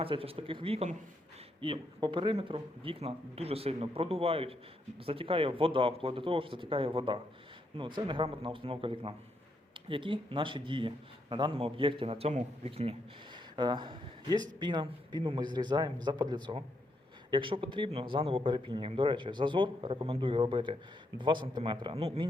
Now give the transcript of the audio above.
Ось таких вікон, і по периметру вікна дуже сильно продувають, затікає вода, вплоть до того, що затікає вода. Ну, це неграмотна установка вікна. Які наші дії на даному об'єкті, на цьому вікні? Є піна, піну ми зрізаємо заподлицо. Якщо потрібно, заново перепінюємо. До речі, зазор рекомендую робити 2 см. Ну,